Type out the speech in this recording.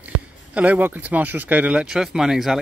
Hello, welcome to Marshall Skoda Letchworth. My name's Alex.